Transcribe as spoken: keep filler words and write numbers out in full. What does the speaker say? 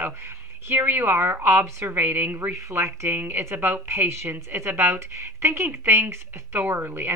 Here you are observing, reflecting. It's about patience. It's about thinking things thoroughly.